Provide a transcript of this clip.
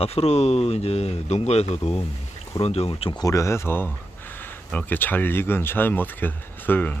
앞으로 이제 농가에서도 그런 점을 좀 고려해서 이렇게 잘 익은 샤인머스캣을